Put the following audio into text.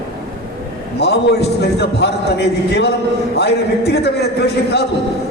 Maoist రహిత భారత్ అనేది కేవలం ఆయన వ్యక్తిగతమైన ద్వేషం కాదు.